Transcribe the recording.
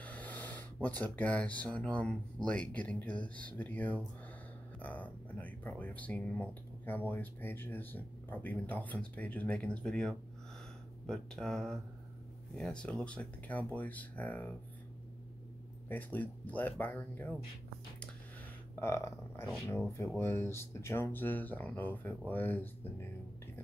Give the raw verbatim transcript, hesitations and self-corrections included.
What's up, guys? So I know I'm late getting to this video. Um, I know you probably have seen multiple Cowboys pages and probably even Dolphins pages making this video. But, uh, yeah, so it looks like the Cowboys have basically let Byron go. Uh, I don't know if it was the Joneses. I don't know if it was the new defensive